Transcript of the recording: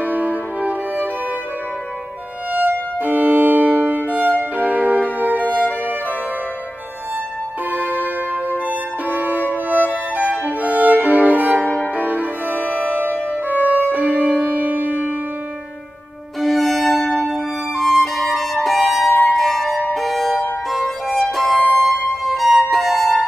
(no speech)